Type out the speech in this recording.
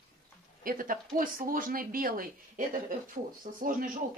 Это такой сложный белый, это, фу, сложный желтый.